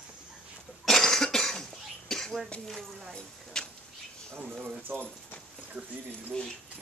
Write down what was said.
What do you like? I don't know, it's all graffiti to me.